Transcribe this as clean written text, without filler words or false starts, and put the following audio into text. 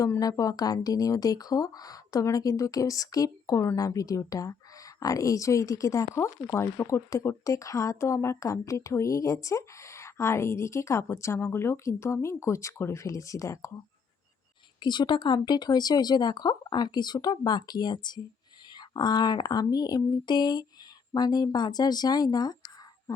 তোমরা কন্টিনিউ দেখো, তোমরা কিন্তু কেউ স্কিপ করো না ভিডিওটা। আর এই যে এইদিকে দেখো, গল্প করতে করতে খাওয়া তো আমার কমপ্লিট হয়েই গেছে। আর এইদিকে কাপড় জামাগুলোও কিন্তু আমি গোছ করে ফেলেছি। দেখো কিছুটা কমপ্লিট হয়েছে, ওই যে দেখো, আর কিছুটা বাকি আছে। আর আমি এমনিতে মানে বাজার যাই না।